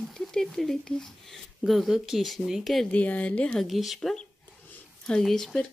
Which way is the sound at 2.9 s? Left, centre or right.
Left.